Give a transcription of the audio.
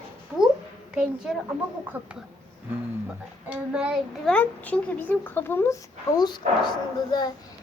Bu pencere ama bu kapı. Merdiven çünkü bizim kapımız havuz kapısında da.